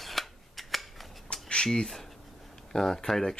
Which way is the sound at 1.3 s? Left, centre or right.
Left.